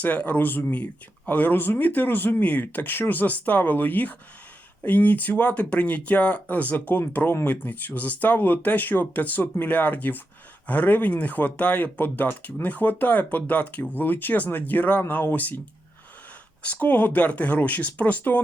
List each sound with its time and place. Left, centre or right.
0.0 s speech: left
16.6 s speech: left